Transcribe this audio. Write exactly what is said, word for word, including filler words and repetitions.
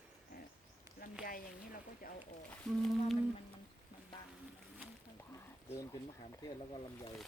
เอ่อลำไยอย่างนี้เราก็จะเอาออก อื เพราะว่ามัน ม มันมันมันบางมันไม่ค่อยนะ เดินเป็นมะขามเทศแล้วก็ลำไย